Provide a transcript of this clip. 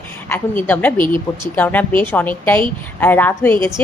এখন কিন্তু আমরা বেরিয়ে পড়ছি, কেননা বেশ অনেকটাই রাত হয়ে গেছে।